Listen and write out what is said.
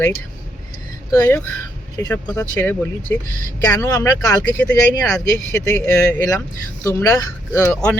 Right? তো যাই হোক, সেসব কথা ছেড়ে বলি যে কেন আমরা কালকে খেতে যাইনি আর আজকে খেতে এলাম। তোমরা অনেক।